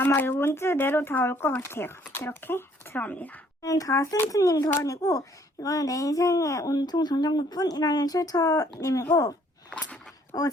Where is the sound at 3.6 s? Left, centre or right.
Left.